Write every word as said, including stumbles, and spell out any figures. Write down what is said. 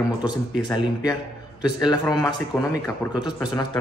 El motor se empieza a limpiar. Entonces es la forma más económica, porque otras personas te